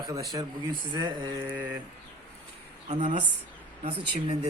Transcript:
Arkadaşlar, bugün size ananas nasıl çimlendirilir.